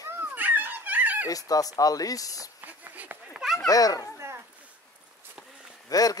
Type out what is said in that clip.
Ist das Alice? Wer? Wer?